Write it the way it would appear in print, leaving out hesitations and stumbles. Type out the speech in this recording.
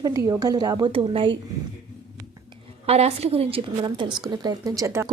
యోగాలు రాబోతూ ఉన్నాయి. ఆ రాశుల గురించి ఇప్పుడు మనం తెలుసుకునే ప్రయత్నం చేద్దాం.